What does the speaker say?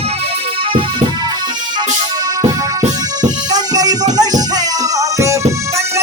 গান গাই বলে সে আমারে, গান।